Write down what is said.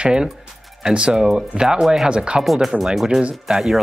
Chain. And so That Way has a couple different languages that you're